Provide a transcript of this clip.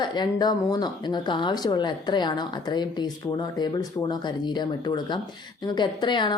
രണ്ടോ മൂന്നോ നിങ്ങൾക്ക് ആവശ്യമുള്ള എത്രയാണോ അത്രയും ടീസ്പൂണോ ടേബിൾ സ്പൂണോ കരിഞ്ജീരകം ഇട്ട് കൊടുക്കാം. നിങ്ങൾക്ക് എത്രയാണോ.